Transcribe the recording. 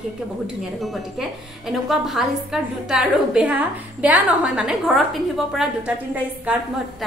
বিশেষকৈ বহুত ধুনীয়া দেখোঁ। গতিকে এনেকুৱা ভাল স্কাৰ্ট দুটা আৰু বেয়া বেয়া নহয়, মানে ঘৰত পিন্ধিব পৰা দুটা তিনিটা স্কাৰ্ট মই।